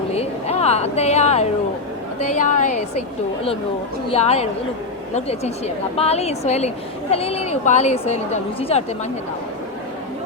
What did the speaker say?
လေအဲ့ဟာအသေးရတယ်တို့အသေးရတဲ့စိတ်တို့အဲ့လိုမျိုးအူရားတယ်တို့အဲ့လိုလောက်တဲ့အချင်းရှိရမလားပါလေးဆွဲလိခလေးလေးတွေကိုပါလေးဆွဲလိကြလူကြီးကြောင့်တင်မညှစ်တာပေါ့။